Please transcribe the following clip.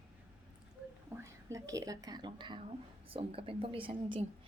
โอ้ยละเกะละกะรองเท้า สมกับเป็นพวกดิฉันจริงๆ